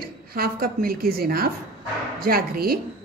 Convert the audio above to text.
Half cup milk is enough. Jaggery.